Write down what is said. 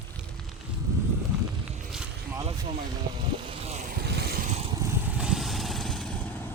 मालक।